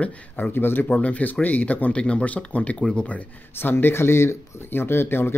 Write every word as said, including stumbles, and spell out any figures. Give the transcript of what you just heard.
আৰু কিবা যদি প্ৰব্লেম ফেচ কৰে, এইকেইটা কণ্টেক্ট নাম্বাৰছত কণ্টেক্ট কৰিব পাৰে। ছানডে খালি ইহঁতে তেওঁলোকে।